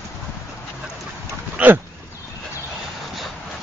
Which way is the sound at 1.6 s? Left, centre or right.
Right.